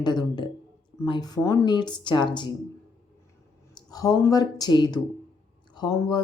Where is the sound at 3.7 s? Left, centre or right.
Centre.